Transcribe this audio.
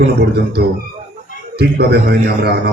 এখনো পর্যন্ত ঠিকভাবে হয়নি। আমরা।